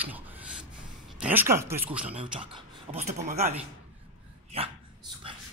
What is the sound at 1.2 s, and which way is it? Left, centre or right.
Speech, centre.